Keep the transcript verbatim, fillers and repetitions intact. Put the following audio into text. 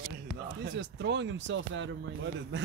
He's just throwing himself at him right now.